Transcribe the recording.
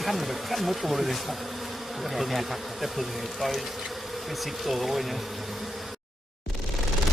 ขั้นแบบขั้นหมดตัวเลยครับ แต่ผึ้งนี่ต่อย เป็น10ตัวก็บ่เป็นหยัง